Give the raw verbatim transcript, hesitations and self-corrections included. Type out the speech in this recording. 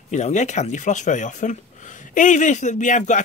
You don't get candy floss very often. Even if we have got a